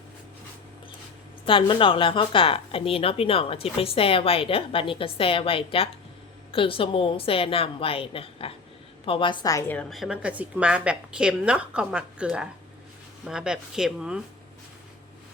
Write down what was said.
สันมันออกแล้วเฮาก็อันนี้เนาะพี่น้อง เอาสิไปแช่ไว้เด้อ บัดนี้ก็แช่ไว้จักครึ่งชั่วโมง แช่น้ำไว้นะคะ เพราะว่าใส่ให้มันก็สิมาแบบเค็มเนาะ เขาหมักเกลือ มาแบบเค็ม